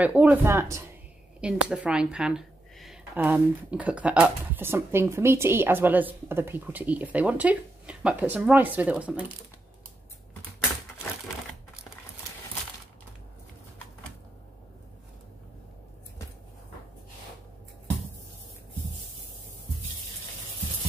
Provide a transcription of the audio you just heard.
All of that into the frying pan and cook that up for something for me to eat as well as other people to eat if they want to. Might put some rice with it or something.